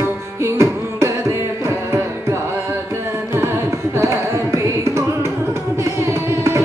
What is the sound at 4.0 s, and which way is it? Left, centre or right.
Carnatic music, right.